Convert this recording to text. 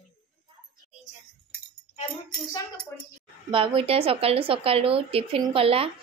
ବାବୁ ଇଟା ସକାଲୁ ସକାଲୁ ଟିଫିନ୍ କଲା।